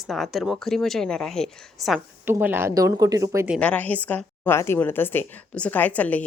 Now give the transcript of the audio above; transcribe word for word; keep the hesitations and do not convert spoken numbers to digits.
ना तर मग खरी मजा येणार आहे. सांग, तू मला दोन कोटी रुपये देणार आहेस का? तेव्हा ती म्हणत असते, तुझं काय चाललंय?